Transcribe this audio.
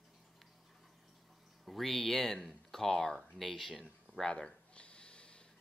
Reincarnation, rather.